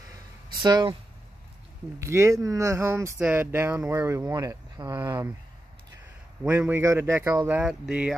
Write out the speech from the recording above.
So, getting the homestead down where we want it. When we go to deck all that, the